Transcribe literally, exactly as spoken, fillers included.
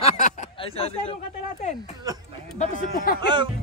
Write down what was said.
Ay, sorry. Master, yung kanta natin. Bato sa buhangin.